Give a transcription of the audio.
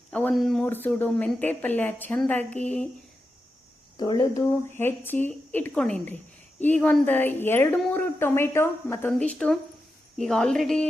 ಒಂದು 3 ಸೂಡು ಮೆಂತೆ ಪಲ್ಯ ಚೆಂದಾಗಿ ತೊಳೆದು ಹೆಚ್ಚಿ ಇಟ್ಕೊಂಡೀನಿ ರೀ. ಈಗ ಒಂದು 2-3 ಟೊಮೆಟೊ ಮತ್ತೊಂದಿಷ್ಟು ಈಗ ಆಲ್ರೆಡಿ.